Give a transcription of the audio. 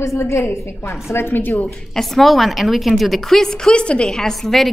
With logarithmic one. So let me do a small one and we can do the quiz. Quiz today has very